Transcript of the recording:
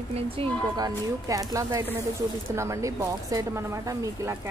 నుంచి ఇంకొక new catalogue item అయితే చూపిస్తున్నామండి. బాక్స్ ఐటమ్ అనమాట. మీకు ఇలా.